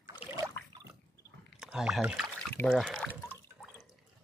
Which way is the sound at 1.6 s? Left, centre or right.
Centre.